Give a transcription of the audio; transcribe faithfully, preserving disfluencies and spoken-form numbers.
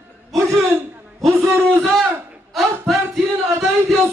Bugün huzurunuza AK Parti'nin adayı diye.